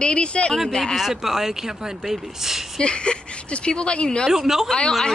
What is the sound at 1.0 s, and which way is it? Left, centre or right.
Speech, centre.